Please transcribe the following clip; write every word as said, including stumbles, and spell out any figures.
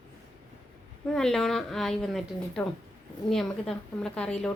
ഇത് നല്ലോണം ആയി വന്നിട്ടുണ്ട് കേട്ടോ. ഇനി നമുക്കിതാ നമ്മളെ കറിയിലോട്ട്.